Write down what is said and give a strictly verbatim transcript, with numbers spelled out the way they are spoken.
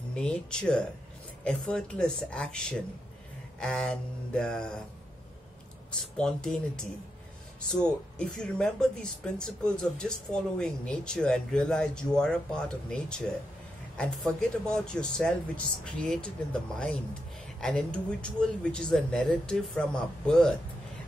Nature, effortless action, and uh, spontaneity. So if you remember these principles of just following nature and realize you are a part of nature, and forget about yourself, which is created in the mind, an individual which is a narrative from our birth.